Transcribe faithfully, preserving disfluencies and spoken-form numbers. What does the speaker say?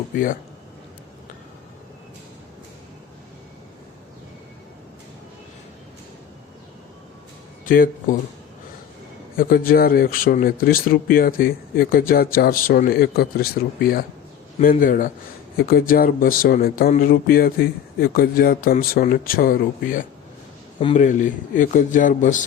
રૂપિયા. જેતપુર એક હજાર એકસો ને ત્રીસ રૂપિયાથી એક હજાર ચારસો ને એકત્રીસ રૂપિયા. મેંદરડા એક હજાર બસો ને ત્રણ રૂપિયાથી એક હજાર ત્રણસો ને છ રૂપિયા. અમરેલી એક હજાર બસો.